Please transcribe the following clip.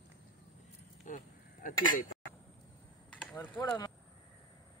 ஒரு கூட.